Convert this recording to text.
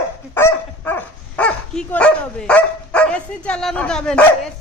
কি করতে হবে? এসি চালানো যাবে না। এসি।